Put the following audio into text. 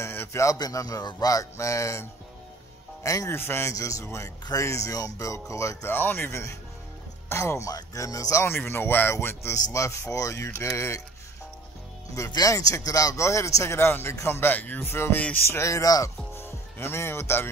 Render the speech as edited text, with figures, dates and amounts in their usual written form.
If y'all been under a rock, man, Angry Fans just went crazy on Bill Collecta. I don't even, oh my goodness, I don't even know why I went this left for you, dig? But if you ain't checked it out, go ahead and check it out and then come back. You feel me? Straight up. You know what I mean? Without